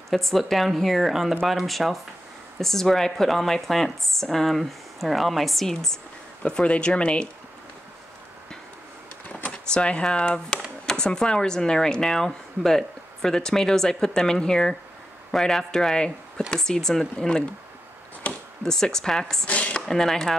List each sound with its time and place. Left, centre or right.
0.1 s speech: centre
6.4 s speech: left
9.5 s speech: centre
18.6 s speech: centre
19.4 s a sound: left
19.9 s speech: centre